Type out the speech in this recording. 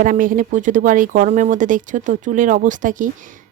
আমি এখানে পুজো দেবো। আর এই গরমের মধ্যে দেখছো তো চুলের অবস্থা কি।